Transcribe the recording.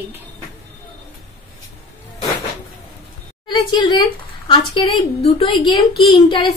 Children, আজকের এই দুটোই গেম কি ইন্টারেস্টিং।